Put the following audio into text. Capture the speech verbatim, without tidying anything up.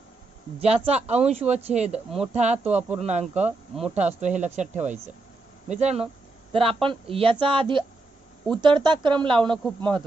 ज्याचा अंश व छेद मोठा तो अपूर्णांक मोठा असतो, हे लक्षात ठेवायचं मित्रांनो. तर आपण याचा आधी उतरता क्रम लावणं खूप महत्त्वाचं.